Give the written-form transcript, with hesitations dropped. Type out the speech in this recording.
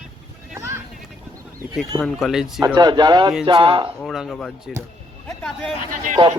AK Khan college 0, আচ্ছা, যারা DNC Aurangabad 0। Coffee.